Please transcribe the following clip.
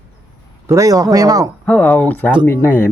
ตัวใดออกพ่อใหญ่เมา เขาเอาสามมิใน